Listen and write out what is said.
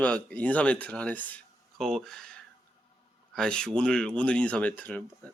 인사 멘트를 안 했어요. 아이씨, 오늘 인사 멘트를.